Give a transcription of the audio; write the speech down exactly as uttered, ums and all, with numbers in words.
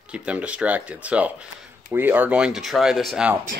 Keep them distracted. So we are going to try this out.